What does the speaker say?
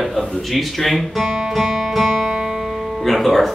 Of the G string. We're going to put our